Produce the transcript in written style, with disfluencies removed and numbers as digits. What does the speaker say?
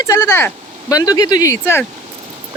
चल आता, बंदूक घे तुझी, चल.